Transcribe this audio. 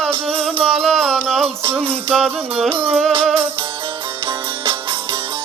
Alan alsın tadını.